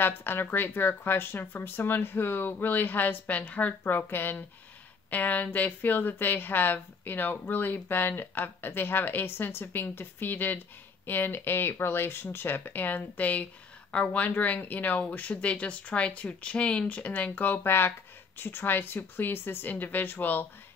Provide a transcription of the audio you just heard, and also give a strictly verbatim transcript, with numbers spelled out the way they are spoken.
Depth on a great viewer question from someone who really has been heartbroken, and they feel that they have, you know, really been, uh, they have a sense of being defeated in a relationship, and they are wondering, you know, should they just try to change and then go back to try to please this individual?